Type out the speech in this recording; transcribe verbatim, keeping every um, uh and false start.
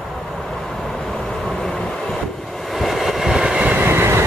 (no speech)